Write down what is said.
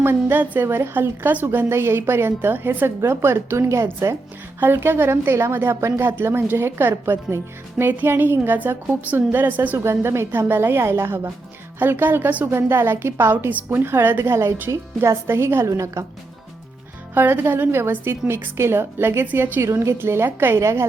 मंद आचेवर हलका सुगंध येईपर्यंत हे सगळं परतून घ्यायचं आहे. हलक्या गरम तेलामध्ये आपण घातलं म्हणजे हे करपत नाही. मेथी आणि हिंगाचा खूप सुंदर असा सुगंध मेथांब्याला यायला हवा. हलका हलका सुगंध आला की पाव टीस्पून हळद घालायची, जास्तही घालू नका. हळद घालून व्यवस्थित मिक्स केलं, लगेच या चिरून घेतलेल्या कैऱ्या घालायच्या.